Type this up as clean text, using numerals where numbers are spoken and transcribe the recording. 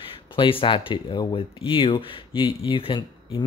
Place that with you, you can.